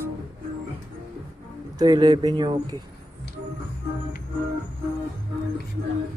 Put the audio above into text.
Ito 11 Yuki.